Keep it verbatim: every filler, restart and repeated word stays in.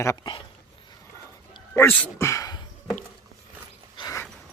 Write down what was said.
นะครับ โอ้ย